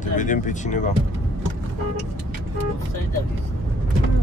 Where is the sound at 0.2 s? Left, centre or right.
Left.